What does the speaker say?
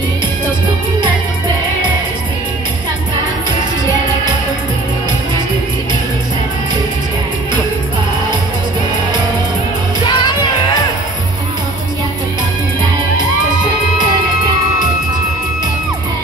ตกหลุมและตกเวทีท่ามกลางเสียงเชียร์และก็ปรบมือนั้นที่มีให้ฉันทุกอย่างคือความระวัง ทั้งความยากลำบากเพียงใดแต่ฉันก็ได้ก้าวผ่านกำแพ